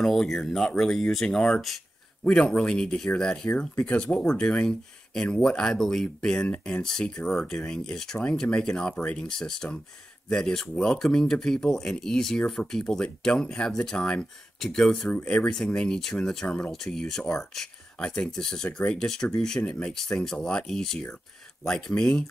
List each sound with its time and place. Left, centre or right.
0.0 s speech: centre
15.1 s speech: left